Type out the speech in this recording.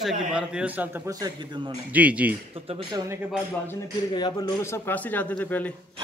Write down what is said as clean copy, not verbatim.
की 12-13 साल तपस्या की थी उन्होंने। जी जी। तो तपस्या होने के बाद बालाजी ने फिर यहाँ पर लोग सब काशी जाते थे पहले।